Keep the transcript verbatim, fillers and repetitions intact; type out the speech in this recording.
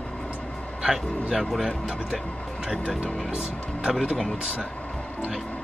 はい、じゃあこれ食べて帰りたいと思います。食べるとかも映さない。はい。